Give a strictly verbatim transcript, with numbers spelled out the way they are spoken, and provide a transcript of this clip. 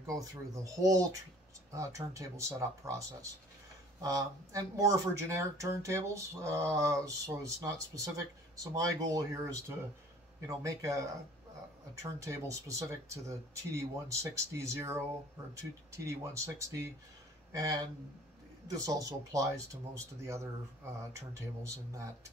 Go through the whole uh, turntable setup process. Um, and more for generic turntables, uh, so it's not specific. So my goal here is to, you know, make a, a, a turntable specific to the T D one sixty zero or T D one sixty, and this also applies to most of the other uh, turntables in that